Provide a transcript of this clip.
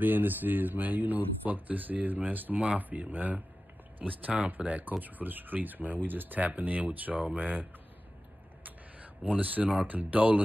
Business is, man. You know what the fuck this is, man. It's the mafia, man. It's time for that culture for the streets, man. We just tapping in with y'all, man. Want to send our condolences.